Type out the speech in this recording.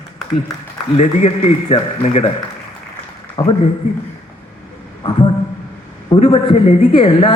Lathika teacher നിങ്ങളുടെ. അപ്പൊ ഒരുപക്ഷെ ലതികയല്ല.